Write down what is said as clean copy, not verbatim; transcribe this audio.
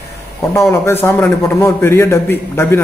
கொட்டாவில் போய் சாம்பிராணி போட்டோம்னா ஒரு பெரிய டப்பி.